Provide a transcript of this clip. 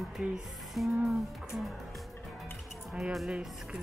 35. Aí olha isso que